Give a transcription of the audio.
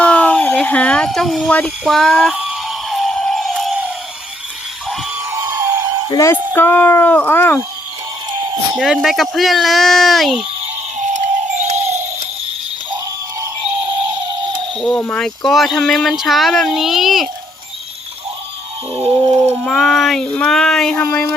ไปหาเจ้าวัวดีกว่า Let's go อ้าว เดินไปกับเพื่อนเลย โอ้ my god ทำไมมันช้าแบบนี้ โอ้ไม่ไม่ทำไมมัน